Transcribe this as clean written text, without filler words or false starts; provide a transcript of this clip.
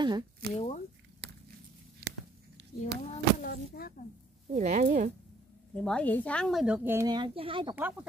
Hả? Nhiều quá. Nhiều nó lên khác rồi. Cái gì lẹ vậy hả? Thì bởi vậy sáng mới được vậy nè, chứ hái tọc lóc.